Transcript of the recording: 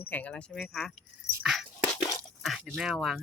ำแข็งกันแล้วใช่ไหมคะ อ่ะเดี๋ยวแม่เอาวาง